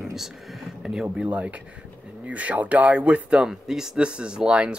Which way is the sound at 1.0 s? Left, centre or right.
Centre.